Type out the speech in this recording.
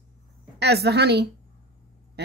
as the honey.